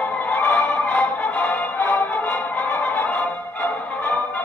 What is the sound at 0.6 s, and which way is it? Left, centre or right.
Music, centre.